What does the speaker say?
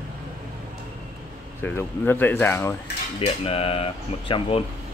Sử dụng rất dễ dàng thôi, điện 100V.